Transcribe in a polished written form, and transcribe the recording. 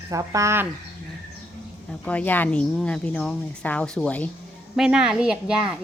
สาวปานนะ แล้วก็ย่าหนิงนะพี่น้องเนี่ยสาวสวย ไม่น่าเรียกย่า